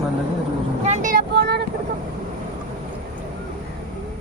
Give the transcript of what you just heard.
രണ്ടിലെ പോണ.